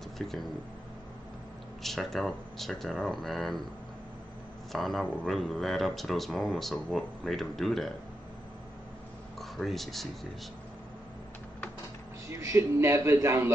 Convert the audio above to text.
To freaking check that out, man. Find out what really led up to those moments of what made them do that. Crazy Seekers. You should never download.